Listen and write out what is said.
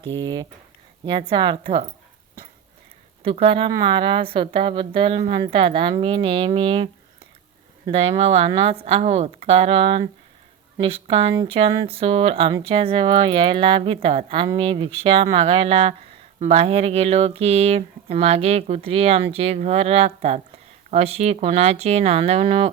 याचा अर्थ, तुकाराम महाराज स्वतःबद्दल म्हणतात, आम्ही नेहमी दैववानच आहोत, कारण निष्कांचन चोर आमच्याजवळ यायला भितात. आम्ही भिक्षा मागायला बाहेर गेलो की मागे कुत्री आमचे घर राखतात. अशी कोणाची नांदवणूक.